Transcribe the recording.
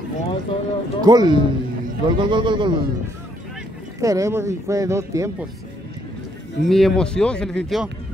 Gol, gol, gol, gol, gol, gol. Queremos y fue de dos tiempos. Ni emoción se le sintió.